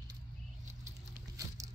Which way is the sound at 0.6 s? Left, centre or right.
Right.